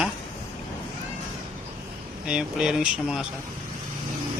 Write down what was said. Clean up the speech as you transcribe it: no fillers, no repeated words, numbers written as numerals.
Ayan yung flarings niya mga sir.